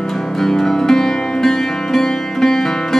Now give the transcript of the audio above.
(no speech)